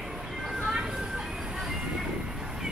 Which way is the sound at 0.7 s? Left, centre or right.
Centre.